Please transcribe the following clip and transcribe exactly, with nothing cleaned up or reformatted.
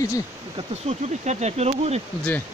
جی. که ته سوچ وکړې چې چاپېره وګورې. جی.